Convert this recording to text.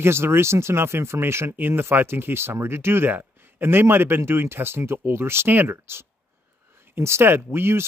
Because there isn't enough information in the 510K summary to do that, and they might have been doing testing to older standards. Instead, we use